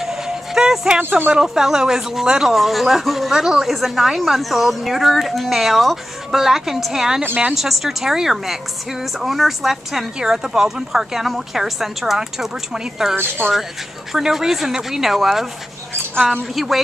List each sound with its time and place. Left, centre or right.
0.0 s a sound: centre
1.3 s a woman's voice: centre
13.4 s speech: right
14.1 s a woman's voice: centre